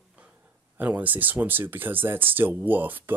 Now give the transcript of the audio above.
I don't want to say swimsuit because that's still Wolf,